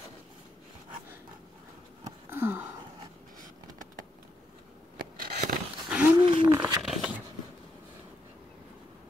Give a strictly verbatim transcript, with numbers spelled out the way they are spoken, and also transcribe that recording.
Oh. I need.